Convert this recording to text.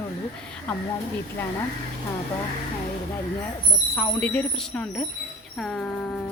ഉള്ളൂ. അമ്മ വീട്ടിലാണ്. അപ്പോൾ ഇരുന്ന് അരിഞ്ഞ് ഇവിടെ സൗണ്ടിന്റെ ഒരു പ്രശ്നമുണ്ട്.